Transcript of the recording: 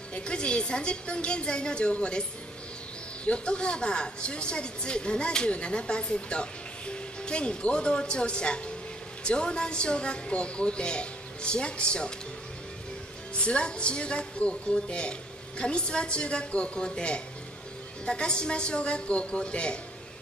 9時30分現在の情報です。ヨットハーバー駐車率 77%、県合同庁舎、城南小学校校庭、市役所、諏訪中学校校庭、上諏訪中学校校庭、高島小学校校庭。